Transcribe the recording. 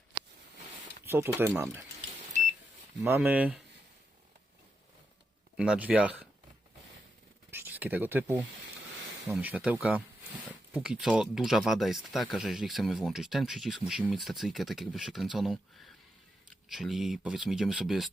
Co tutaj mamy? Mamy na drzwiach przyciski tego typu. Mamy światełka. Póki co duża wada jest taka, że jeżeli chcemy włączyć ten przycisk, musimy mieć stacyjkę tak jakby przekręconą. Czyli powiedzmy idziemy sobie.